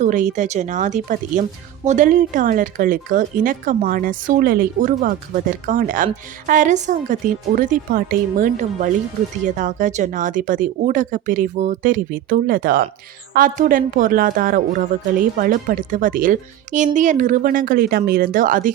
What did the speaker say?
உரைத்த ஜனாதிபதி முதலீட்டாளர்களுக்கு இணக்கமான சூழலை உருவாக்குவதற்கான அரசாங்கத்தின் உறுதிப்பாட்டை மீண்டும் வலியுறுத்தியதாக ஜனாதிபதி ஊடகப் பிரிவு தெரிவித்துள்ளது. அத்துடன் பொருளாதார உறவுகளை வலுப்படுத்துவதில் இந்திய நிறுவனங்களிடமிருந்து அதிக